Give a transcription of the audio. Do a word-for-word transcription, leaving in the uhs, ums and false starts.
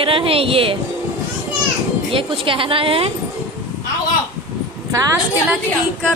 रहे हैं ये ये कुछ कह रहे हैं। आओ आओ। राज तिलक की कर।